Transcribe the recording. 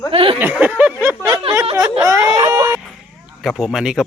ครับผมอันนี้ก็